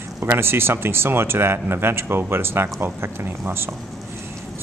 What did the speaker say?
We're going to see something similar to that in the ventricle, but it's not called pectinate muscle.